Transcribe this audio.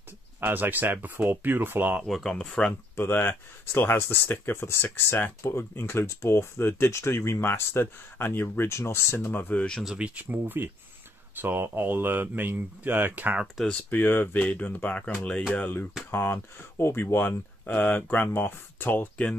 As I've said before, beautiful artwork on the front, but there still has the sticker for the sixth set, but includes both the digitally remastered and the original cinema versions of each movie. So all the main characters, Beer, Vader in the background, Leia, Luke, Han, Obi-Wan, Grand Moff Tarkin.